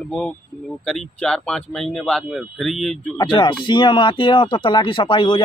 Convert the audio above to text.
वो करीब 4-5 महीने बाद में फिर ये जो अच्छा, सीएम आते हैं तो तालाब की सफाई हो।